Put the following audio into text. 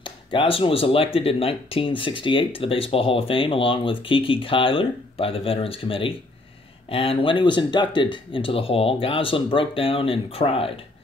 Goslin was elected in 1968 to the Baseball Hall of Fame along with Kiki Cuyler by the Veterans Committee. And when he was inducted into the Hall, Goslin broke down and cried.